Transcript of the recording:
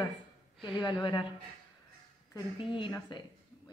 Que lo iba a lograr. Sentí, no sé,